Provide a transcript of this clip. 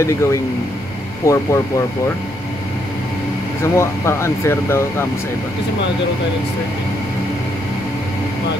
Pwede gawing 4-4-4-4. Kasi mo, parang unfair daw kamo sa iba. Kasi maaga raw tayo nag-start eh. Maaga.